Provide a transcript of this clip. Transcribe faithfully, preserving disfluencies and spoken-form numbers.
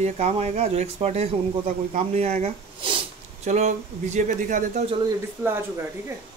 ये काम आएगा, जो एक्सपर्ट है उनको तो कोई काम नहीं आएगा। चलो वीजीए पे दिखा देता हूँ। चलो ये डिस्प्ले आ चुका है, ठीक है।